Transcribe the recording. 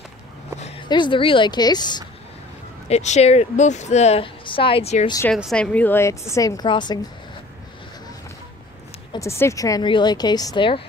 There's the relay case. It shares, both the sides here share the same relay. It's the same crossing. It's a Safetran relay case there.